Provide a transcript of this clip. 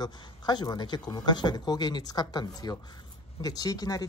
果樹もね、結構昔はね、工芸に使ったんですよ。で、地域なり。